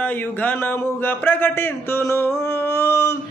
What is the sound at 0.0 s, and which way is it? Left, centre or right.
Mantra, left.